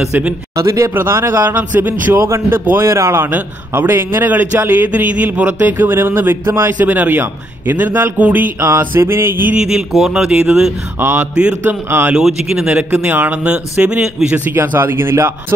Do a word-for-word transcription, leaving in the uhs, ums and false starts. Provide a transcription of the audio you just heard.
സെബിൻ. അതിന്റെ പ്രധാന കാരണം സെബിൻ ഷോ കണ്ട് പോയ ഒരാളാണ്. അവിടെ എങ്ങനെ കളിച്ചാൽ ഏത് രീതിയിൽ പുറത്തേക്ക് വരുമെന്ന് വ്യക്തമായി സെബിൻ അറിയാം. എന്നിരുന്നാൽ കൂടി സെബിനെ ഈ രീതിയിൽ കോർണർ ചെയ്തത് തീർത്തും ലോജിക്കിന് നിരക്കുന്നതാണെന്ന് സെബിന് വിശ്വസിക്കാൻ സാധിക്കുന്നില്ല.